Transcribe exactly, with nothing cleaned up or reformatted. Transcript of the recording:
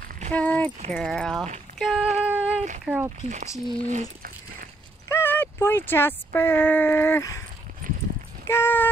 Good girl. Good girl, Peachy. Good boy, Jasper. Good.